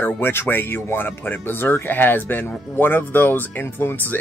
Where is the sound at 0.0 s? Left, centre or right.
Left.